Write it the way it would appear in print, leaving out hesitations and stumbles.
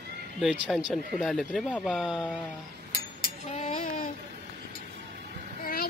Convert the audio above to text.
लय छान छान फुलं आलेत रे बाबा.